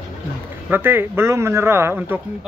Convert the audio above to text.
Berarti belum menyerah untuk